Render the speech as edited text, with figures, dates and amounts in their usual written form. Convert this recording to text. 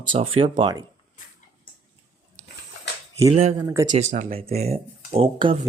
Of your body. ఇలా కనుక చేసినట్లయితే ఒక.